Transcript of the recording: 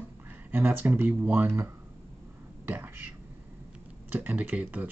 And that's going to be 1 dash to indicate the